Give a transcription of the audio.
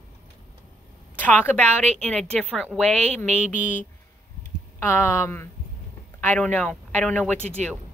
Talk about it in a different way. Maybe, I don't know. I don't know what to do.